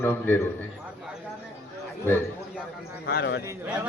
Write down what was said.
નામ લેરો ને.